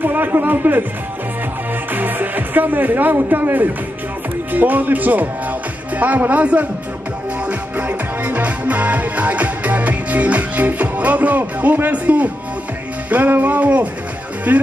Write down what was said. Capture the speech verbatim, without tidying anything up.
Polako napred. Ka meni, ajmo ka meni. Odlično. Ajmo nazad. Dobro, u mestu. Gledaj ovamo.